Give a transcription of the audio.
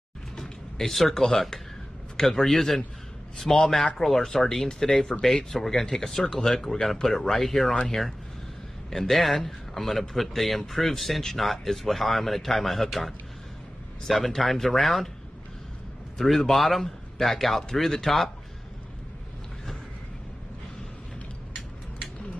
A circle hook, because we're using small mackerel or sardines today for bait, so we're going to take a circle hook. We're going to put it right here on here, and then I'm going to put the improved cinch knot is how I'm going to tie my hook on. 7 times around, through the bottom, back out through the top.